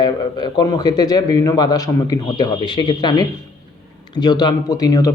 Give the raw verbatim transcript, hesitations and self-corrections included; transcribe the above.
কর্মক্ষেত্রে যে বিভিন্ন বাধার সম্মুখীন হতে হবে। সেক্ষেত্রে আমি যেহেতু আমি প্রতিনিয়ত।